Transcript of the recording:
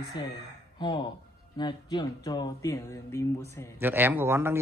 Xe, họ nhà trường cho tiền đi mua xe. Rốt em của con đang đi.